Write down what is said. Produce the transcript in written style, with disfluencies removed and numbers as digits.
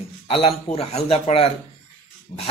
Alampur হালদাপাড়ার।